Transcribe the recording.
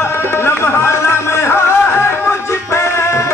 लम्हा लम्हा है मुझ पे।